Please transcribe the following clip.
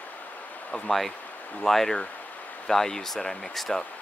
of my lighter values that I mixed up.